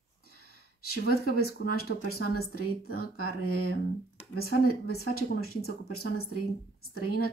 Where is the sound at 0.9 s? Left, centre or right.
Left.